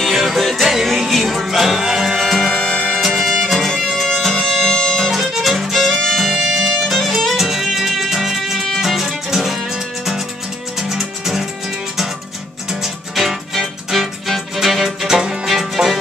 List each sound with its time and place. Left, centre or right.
0.0 s music: centre
2.5 s music: left
3.0 s music: centre
5.1 s music: centre
5.8 s music: centre
6.1 s violin: centre
7.3 s music: centre
12.8 s music: centre